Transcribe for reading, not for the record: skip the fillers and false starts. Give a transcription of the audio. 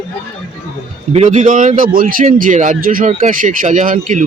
বিরোধী দলনেতা বলছেন যে রাজ্য সরকার শেখ শাহজাহানকে।